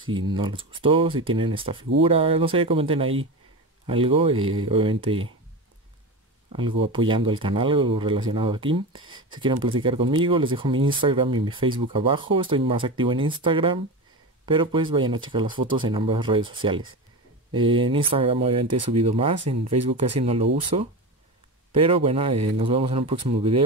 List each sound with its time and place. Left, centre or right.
0.3 s speech: centre
6.5 s speech: centre
21.8 s speech: centre